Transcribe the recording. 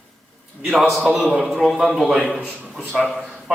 Bir hastalığı vardır, ondan dolayı kusar.